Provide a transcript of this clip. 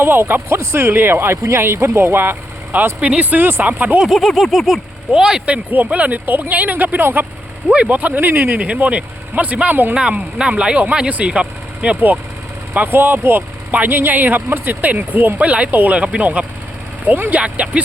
เว้ากับคนซื้อแล้วไอ้ผู้ใหญ่เพิ่นบอกว่า ปีนี้ซื้อ 3,000 โอ้ย พุ้นพุ้นพุ้นพุ้นพุ้น โอ้ย เต้นขวมไปแล้วนี่ โตบักใหญ่หนึ่งครับพี่น้องครับ อุ้ย บ่ทัน นี่นี่นี่ เห็นบ่นี่ มันสิมาหม่องน้ำ น้ำไหลออกมาจังซี่ครับ เนี่ย พวกปลาค่อ พวกปลาใหญ่ๆ ครับ มันสิเต้นขวมไปหลายโตเลยครับพี่น้องครับ ผมอยากจะพิ